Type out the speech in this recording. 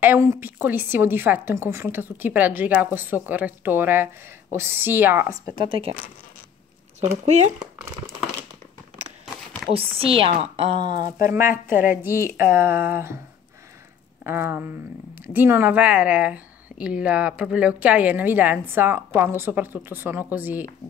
È un piccolissimo difetto in confronto a tutti i pregi che ha questo correttore, ossia, aspettate che sono qui, ossia permettere di non avere proprio le occhiaie in evidenza quando soprattutto sono così.